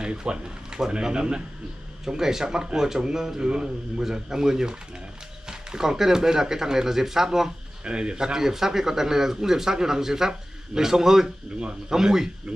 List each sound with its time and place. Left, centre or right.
0.0 s speech: right
7.8 s speech: right